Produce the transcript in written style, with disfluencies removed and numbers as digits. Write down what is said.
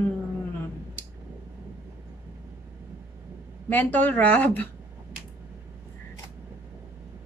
Menthol rub.